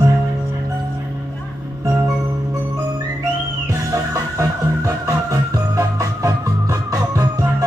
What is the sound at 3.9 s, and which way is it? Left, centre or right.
Music, right.